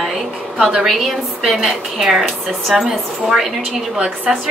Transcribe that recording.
Called the Radiant Spin Care System. It has 4 interchangeable accessories.